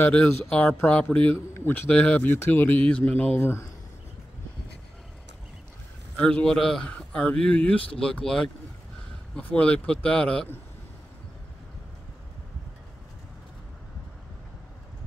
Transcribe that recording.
That is our property, which they have utility easement over. There's what our view used to look like before they put that up.